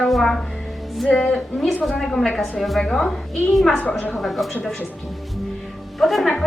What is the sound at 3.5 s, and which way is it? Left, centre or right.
A woman's voice, centre.